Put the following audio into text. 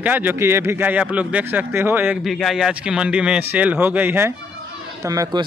का, जो कि ये भी गाय आप लोग देख सकते हो, एक भी गाय आज की मंडी में सेल हो गई है। तो मैं कुछ।